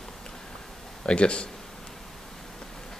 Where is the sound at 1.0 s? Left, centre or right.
Left.